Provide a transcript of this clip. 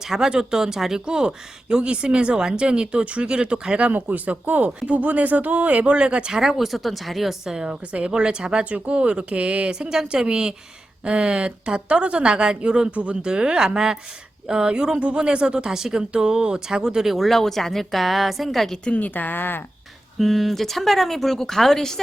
잡아줬던 자리고 여기 있으면서 완전히 또 줄기를 또 갉아먹고 있었고 이 부분에서도 애벌레가 자라고 있었던 자리였어요. 그래서 애벌레 잡아주고 이렇게 생장점이 다 떨어져 나간 이런 부분들 아마 이런 부분에서도 다시금 또 자구들이 올라오지 않을까 생각이 듭니다. 이제 찬바람이 불고 가을이